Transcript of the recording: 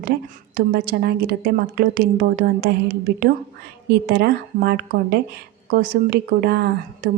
ತುಂಬ ಚೆನ್ನಾಗಿರುತ್ತೆ, ಮಕ್ಕಳು ತಿನ್ಬೋದು ಅಂತ ಹೇಳಿಬಿಟ್ಟು ಈ ಥರ ಮಾಡಿಕೊಂಡೆ. ಕೋಸಂಬರಿ ಕೂಡ ತುಂಬ.